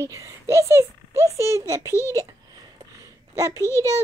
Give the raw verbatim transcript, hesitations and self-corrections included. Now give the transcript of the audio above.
This is this is the Peter the Peter.